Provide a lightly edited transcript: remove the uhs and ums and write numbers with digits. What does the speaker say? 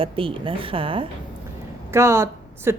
ตินะคะ ก็สุด